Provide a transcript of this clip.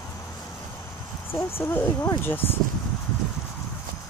It's absolutely gorgeous.